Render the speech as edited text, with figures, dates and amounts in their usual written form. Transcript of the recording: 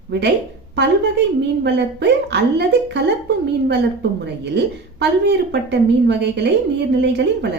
விடை பல்வகை மீன் வளர்ப்பு அல்லது கலப்பு மீன் வளர்ப்பு முறையில் பல்வேறுபட்ட மீன் வகைகளை நீர்நிலைகளில்.